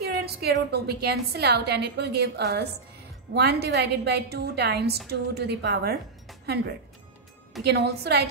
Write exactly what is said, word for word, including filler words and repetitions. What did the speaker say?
Square and square root will be cancelled out and it will give us one divided by two times two to the power hundred. You can also write